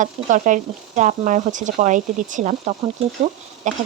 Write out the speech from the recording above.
তরকারিটা আপনার হচ্ছে যে কড়াইতে দিচ্ছিলাম, তখন কিন্তু দেখা।